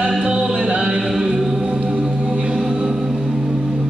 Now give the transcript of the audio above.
That moment I knew you.